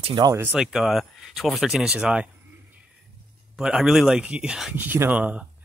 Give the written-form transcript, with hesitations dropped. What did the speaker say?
$15. It's like 12 or 13 inches high. But I really like, you know,